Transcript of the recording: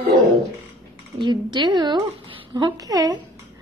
You do? Okay.